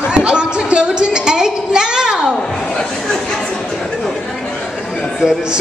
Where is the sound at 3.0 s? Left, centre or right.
Centre.